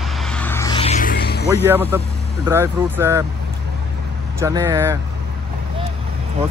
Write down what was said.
वही है, मतलब ड्राई फ्रूट्स है, चने हैं। और।